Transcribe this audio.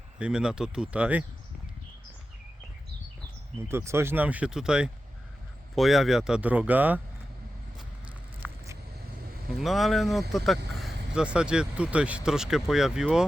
Dajmy na to tutaj. No to coś nam się tutaj pojawia ta droga. No ale no to tak w zasadzie tutaj się troszkę pojawiło.